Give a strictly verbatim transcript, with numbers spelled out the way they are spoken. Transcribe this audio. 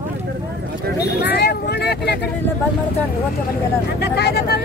ಬಂದ್ ಮಾಡ್ತಾರೆ.